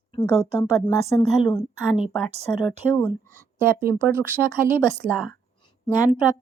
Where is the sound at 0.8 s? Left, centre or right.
Centre.